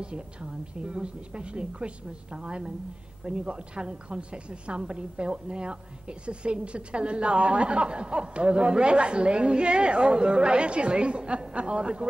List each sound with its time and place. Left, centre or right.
0.0 s a woman's voice: centre